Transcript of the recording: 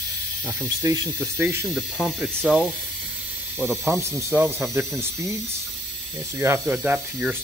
Now from station to station, the pump itself or the pumps themselves have different speeds. Okay, so you have to adapt to your